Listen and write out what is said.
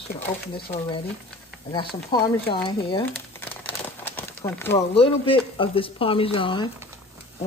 Should have opened this already. I got some Parmesan here. I'm going to throw a little bit of this Parmesan.